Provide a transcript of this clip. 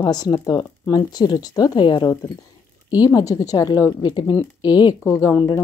వాసనతో మంచి రుచితో తయారవుతుంది. ఈ మజ్జిగ చారులో విటమిన్ ఏ ఎక్కువగా ఉండడం.